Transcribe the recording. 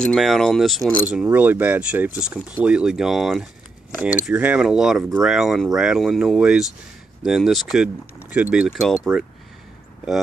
Engine mount on this one was in really bad shape, just completely gone. And if you're having a lot of growling, rattling noise, then this could be the culprit.